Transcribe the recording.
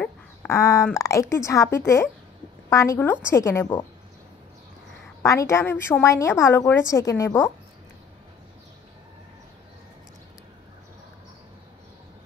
একটি ঝাঁপিতে পানিগুলো ছেঁকে নেব। পানিটা আমি সময় নিয়ে ভালো করে ছেঁকে নেব।